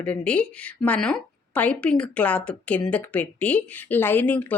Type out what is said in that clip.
చూడండి, మనం piping cloth కిందకు పెట్టి లైనింగ్.